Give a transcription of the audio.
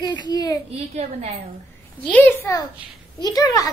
देखिए ये क्या बनाया हो? ये सब, ये तो।